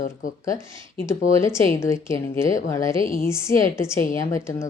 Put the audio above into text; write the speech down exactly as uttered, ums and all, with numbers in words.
ർക്കൊക്കെ ഇതുപോലെ ചെയ്തു വെക്കുകയാണെങ്കിൽ വളരെ ഈസി ആയിട്ട് ചെയ്യാൻ പറ്റുന്ന.